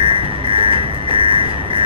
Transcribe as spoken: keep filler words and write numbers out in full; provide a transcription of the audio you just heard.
(no speech)